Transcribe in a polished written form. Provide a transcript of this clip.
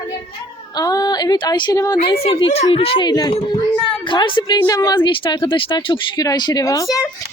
Aa evet, Ayşe Reva'nın en sevdiği tüylü şeyler. Kar spreyinden vazgeçti arkadaşlar. Çok şükür Ayşe Reva.